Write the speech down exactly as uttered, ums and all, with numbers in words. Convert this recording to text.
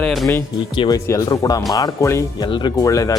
ಇರಲಿ, E K Y C ಎಲ್ಲರೂ ಕೂಡ ಮಾಡ್ಕೊಳ್ಳಿ. ಎಲ್ರಿಗೂ ಒಳ್ಳೇದಾಗಲಿ.